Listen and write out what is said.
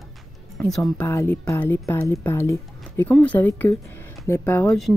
Ils ont parlé, parlé, parlé, parlé. Et comme vous savez que les paroles d'une